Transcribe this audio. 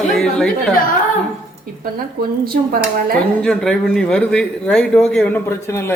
லைட்டாக. இப்பதான் கொஞ்சம் பரவாயில்ல. கொஞ்சம் ட்ரை பண்ணி வருது. ரைட், ஓகே, ஒன்றும் பிரச்சனை இல்லை.